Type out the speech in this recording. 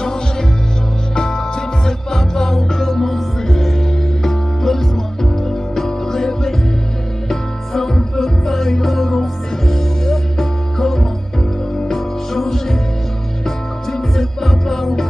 Changer, tu ne sais pas par où commencer. Besoin de rêver, ça on ne peut pas y renoncer. Comment changer quand tu ne sais pas par où